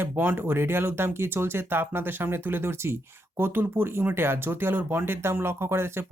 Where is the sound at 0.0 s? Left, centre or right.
Right.